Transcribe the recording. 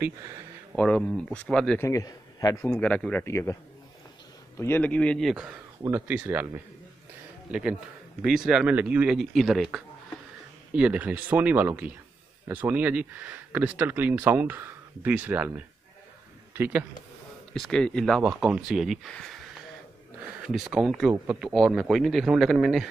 और उसके बाद देखेंगे हेडफोन वगैरह की वैरायटी अगर, तो ये लगी हुई है जी एक 29 रियाल में, लेकिन 20 रियाल में लगी हुई है जी इधर एक। ये देख लें सोनी वालों की, सोनी है जी, crystal clean sound 20 रियाल में, ठीक है। इसके अलावा कौन सी है जी डिस्काउंट के ऊपर तो और मैं कोई नहीं देख रहा हूँ, लेकिन मैंने।